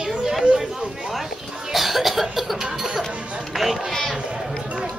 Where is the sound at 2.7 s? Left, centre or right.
Centre.